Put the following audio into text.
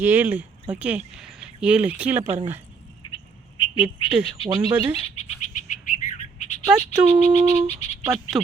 7. Okay, 7. கீழே பாருங்கள். 8, 9, 10. 10.